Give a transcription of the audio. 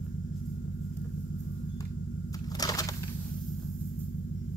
(no speech)